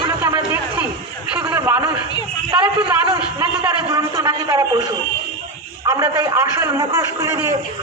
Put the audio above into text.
আমরা দেখছি সেগুলো মানুষ, তারা কি মানুষ নাকি তারা জন্তু নাকি তারা পশু? আমরা তাই আসল মুখোশ খুলে দিয়ে।